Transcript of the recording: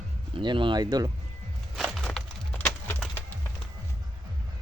Yan mga idol, oh.